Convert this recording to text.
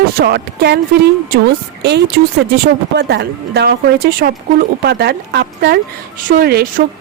Short cranberry juice, এই জুসে যেসব উপাদান দেওয়া হয়েছে সবগুলো উপাদান আপনার শরীরে শক্তি।